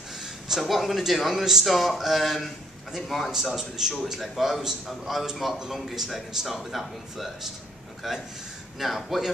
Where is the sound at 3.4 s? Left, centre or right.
Centre.